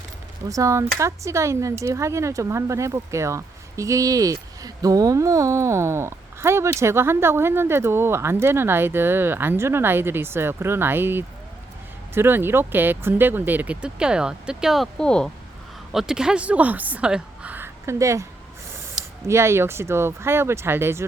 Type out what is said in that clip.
우선 깍지가 있는지 확인을 좀 한번 해볼게요. 이게 너무 하엽을 제거한다고 했는데도 안 되는 아이들, 안 주는 아이들이 있어요. 그런 아이들은 이렇게 군데군데 이렇게 뜯겨요. 뜯겨갖고 어떻게 할 수가 없어요. 근데 이 아이 역시도 하엽을 잘 내주.